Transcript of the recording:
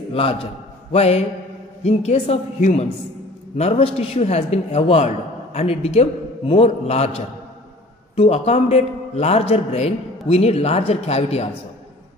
Larger. Why? In case of humans, nervous tissue has been evolved and it became more larger. To accommodate larger brain, we need larger cavity also.